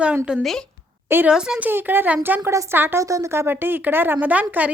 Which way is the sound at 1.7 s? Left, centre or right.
Right.